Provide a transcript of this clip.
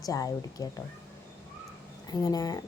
ചായ കുടിക്കുക കേട്ടോ. അങ്ങനെ.